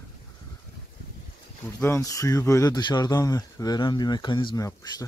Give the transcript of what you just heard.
Buradan suyu böyle dışarıdan veren bir mekanizma yapmışlar.